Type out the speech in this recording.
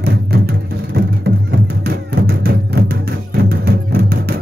(no speech)